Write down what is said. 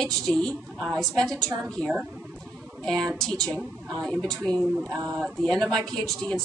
PhD, I spent a term here and teaching in between the end of my PhD and